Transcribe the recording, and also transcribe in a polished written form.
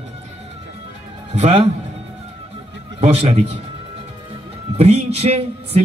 Va boshladik. Birinchi.